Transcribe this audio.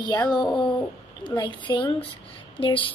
Yellow like things. There's